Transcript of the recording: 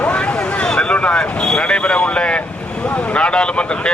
செல்லும் நடைபெற உள்ள நாடாளுமன்ற.